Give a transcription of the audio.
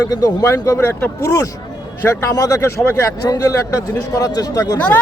কিন্তু হুমায়ুন কবির একটা পুরুষ, সে একটা আমাদেরকে সবাইকে একসঙ্গে একটা জিনিস করার চেষ্টা করছে।